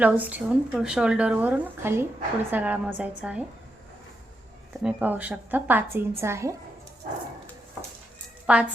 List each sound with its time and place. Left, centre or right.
0.0 s a woman's voice: centre
4.8 s a woman's voice: centre
8.5 s speech: centre